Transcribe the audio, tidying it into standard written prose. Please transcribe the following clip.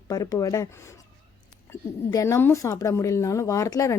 பருப்பு வடை தினமும் சாப்பிட முடியலனாலும் வாரத்தில்.